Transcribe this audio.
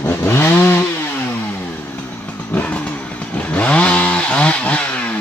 (no speech)